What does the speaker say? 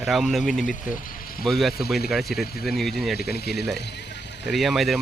रामनवमी निमित्त भव्य असं बैलगाडा शर्यतीचं नियोजन या ठिकाणी केलेलं आहे. तर या मैदानामध्ये.